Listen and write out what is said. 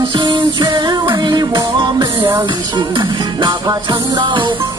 心，却为我们亮起，哪怕尝到。